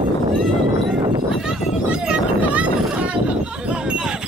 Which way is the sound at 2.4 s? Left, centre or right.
Right.